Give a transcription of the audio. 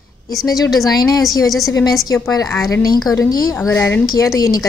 इसमें जो डिज़ाइन है इसकी वजह से भी मैं इसके ऊपर आयरन नहीं करूँगी, अगर आयरन किया तो ये निकल।